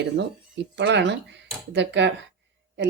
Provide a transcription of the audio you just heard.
ഇപ്പോഴാണ് ഇതൊക്കെ.